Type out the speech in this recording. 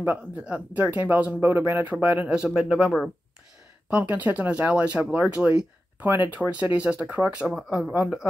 13,000 vote advantage for Biden as of mid-November. Pumpkin's Hits and his allies have largely pointed towards cities as the crux of